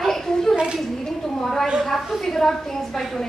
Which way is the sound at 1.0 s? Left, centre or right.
Centre.